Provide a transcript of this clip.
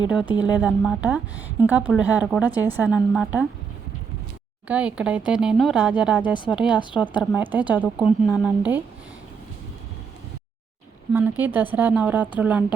Video తీయలేదన్నమాట. ఇంకా పులిహోర కూడా చేశానన్నమాట. ఇంకా ఇక్కడైతే నేను రాజరాజేశ్వరి అష్టోత్తరం అయితే చదువుకుంటున్నానండి. మనకి దసరా నవరాత్రులు అంటే.